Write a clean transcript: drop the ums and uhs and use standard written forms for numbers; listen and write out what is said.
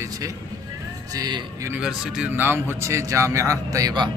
যে ইউনিভার্সিটির নাম হচ্ছে জামিয়া তাইবা।